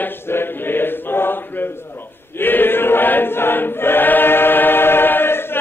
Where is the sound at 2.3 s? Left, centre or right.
Left.